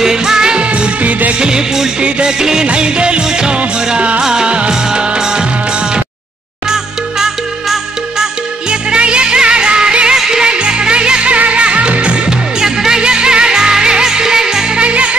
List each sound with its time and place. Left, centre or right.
0.0 s music: centre
0.6 s music: right
2.0 s music: right
2.3 s music: centre
2.6 s music: right
4.2 s music: centre
8.6 s music: right
10.4 s music: right
12.5 s music: centre
14.8 s music: right